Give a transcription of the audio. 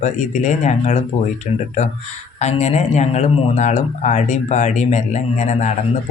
അപ്പോൾ ഇതിലേ ഞങ്ങളും പോയിട്ടുണ്ട് കേട്ടോ. അങ്ങനെ ഞങ്ങൾ മൂന്നാളും ആടിയും പാടിയും എല്ലാം ഇങ്ങനെ നടന്ന്.